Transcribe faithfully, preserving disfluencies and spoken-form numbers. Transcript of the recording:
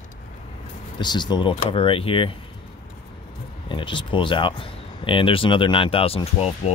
This is the little cover right here, and it just pulls out. And there's another nine thousand twelve bulb.